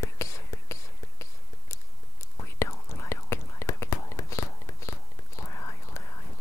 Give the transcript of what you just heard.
Because we don't like pimples where I live.